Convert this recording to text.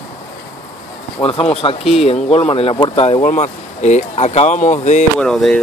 Bueno, estamos aquí en Walmart, en la puerta de Walmart. Acabamos de, bueno, de